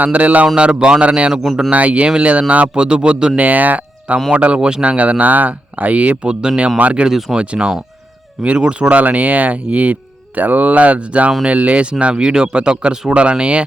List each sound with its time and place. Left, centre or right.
0.0 s speech: right
1.3 s speech: centre
1.7 s speech: right
3.3 s speech: right
7.1 s speech: centre
7.3 s speech: centre